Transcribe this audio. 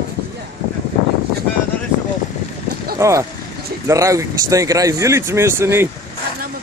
Ik heb daar is er op. Oh, dan ruik ik stinkerij van jullie tenminste niet.